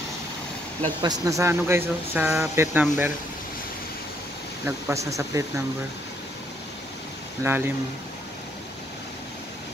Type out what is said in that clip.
Lagpas na sa ano guys, oh, sa plate number. Lagpas na sa plate number. Lalim.